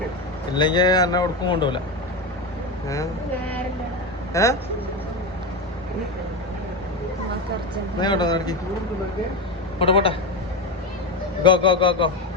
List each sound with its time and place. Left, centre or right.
0.5 s speech: centre
4.4 s speech: centre
8.0 s speech: centre
9.7 s a woman's voice: centre
11.4 s speech: centre